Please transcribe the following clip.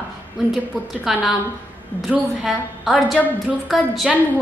उनके पुत्र का नाम ध्रुव है। और जब ध्रुव का जन्म हुआ।